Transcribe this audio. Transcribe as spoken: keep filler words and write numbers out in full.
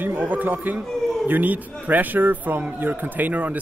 Overclocking, you need pressure from your container on the